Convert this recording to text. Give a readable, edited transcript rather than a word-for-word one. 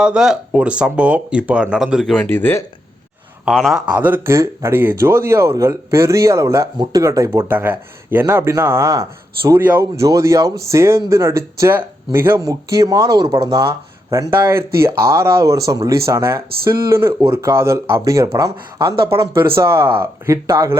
ஒரு சம்பவம் இப்போ நடந்திருக்க வேண்டியது. ஆனால் அதற்கு நடிகை ஜோதிகா அவர்கள் பெரிய அளவில் முட்டுக்கட்டை போட்டாங்க. என்ன அப்படின்னா, சூர்யாவும் ஜோதிகாவும் சேர்ந்து நடித்த மிக முக்கியமான ஒரு படம் தான் 2006 வருஷம் ரிலீஸ் ஆன சில்லுன்னு ஒரு காதல் அப்படிங்கிற படம். அந்த படம் பெருசாக ஹிட் ஆகலை.